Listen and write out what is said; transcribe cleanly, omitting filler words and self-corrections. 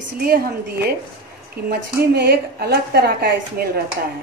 इसलिए हम दिए कि मछली में एक अलग तरह का स्मेल रहता है।